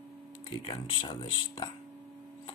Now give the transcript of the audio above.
Qué cansada está.